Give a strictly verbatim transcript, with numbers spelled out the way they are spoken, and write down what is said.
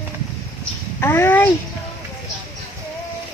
Ay!